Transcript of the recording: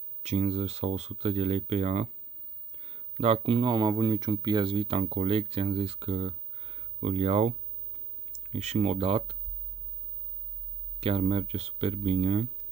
50 sau 100 de lei pe ea. Dar acum nu am avut niciun PS Vita în colecție, am zis că îl iau. E și modat. Chiar merge super bine.